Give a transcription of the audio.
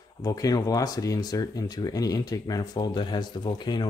A Volcano Velocity insert into any intake manifold that has the Volcano